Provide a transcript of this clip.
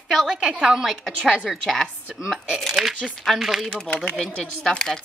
Felt like I found like a treasure chest. It's just unbelievable, the vintage stuff that's